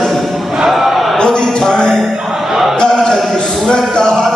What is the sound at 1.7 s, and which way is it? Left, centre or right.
Music, left.